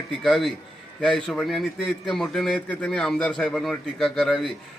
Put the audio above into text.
टिकावी या हिशोबाने, आणि ते इतके मोठे नाहीत की त्यांनी आमदार साहेबांवर टीका करावी.